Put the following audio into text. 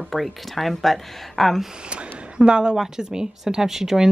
Break time, but Vala watches me. Sometimes she joins.